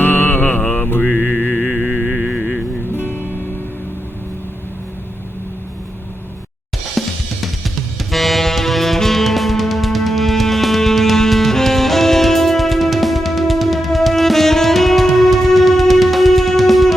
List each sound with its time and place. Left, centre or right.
0.0 s mantra: left
2.0 s music: centre
7.0 s drum kit: centre
7.4 s saxophone: centre